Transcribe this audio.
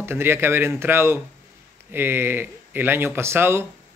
Tendría que haber entrado el año pasado.